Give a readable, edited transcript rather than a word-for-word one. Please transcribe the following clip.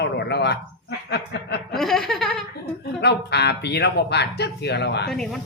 โหลดแล้ววะ เราผ่าปีเราบ่พลาดจักเทื่อแล้ววะ ตัวนี้มัน